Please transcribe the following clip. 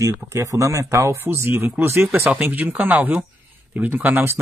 Porque é fundamental o fusível. Inclusive, pessoal, tem vídeo no canal, viu? Tem vídeo no canal ensinando.